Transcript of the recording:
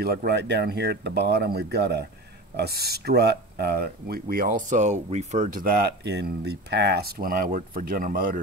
You look right down here at the bottom, we've got a strut. We also referred to that in the past when I worked for General Motors.